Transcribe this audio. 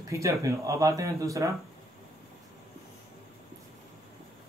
Feature film. अब आते हैं दूसरा।